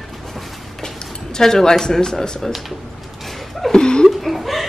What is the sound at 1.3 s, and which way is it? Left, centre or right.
Speech, left.